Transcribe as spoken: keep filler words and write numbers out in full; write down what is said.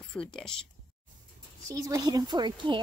Food dish. She's waiting for a carrot.